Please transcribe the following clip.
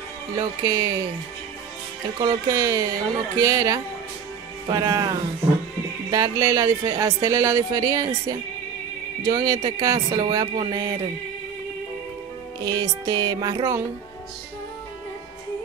El color que uno quiera para hacerle la diferencia. Yo en este caso le voy a poner este marrón.